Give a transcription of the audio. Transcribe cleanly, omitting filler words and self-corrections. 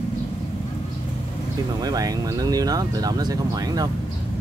Khi mà mấy bạn mà nâng niu nó, tự động nó sẽ không hoảng đâu.